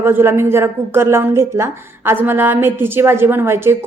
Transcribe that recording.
बाजूला मी जरा कुकर लावून घेतला. आज मला मेथीची भाजी बनवायची.